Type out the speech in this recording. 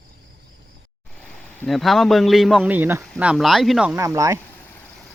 เนี่ยพามาเบิงลีมองนี่เนาะน้ำไหลพี่น้องน้ำไหล